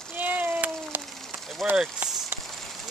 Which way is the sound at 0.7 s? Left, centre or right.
Centre.